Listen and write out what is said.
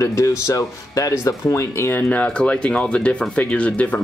To do so. That is the point in collecting all the different figures at different